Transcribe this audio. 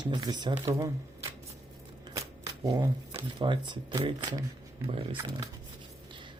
З 10 по 23 березня.